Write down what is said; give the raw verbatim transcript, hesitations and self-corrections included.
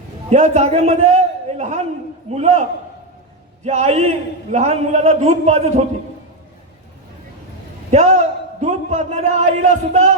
या जागेमध्ये हे लहान मुलं, जे आई लहान मुलाला दूध पाजत होती, त्या दूध पाजणाऱ्या आईला सुद्धा.